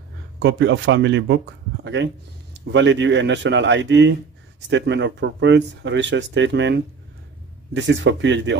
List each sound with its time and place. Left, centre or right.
0.4 s speech: right
2.5 s speech: right